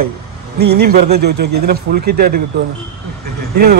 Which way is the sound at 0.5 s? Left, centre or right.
Right.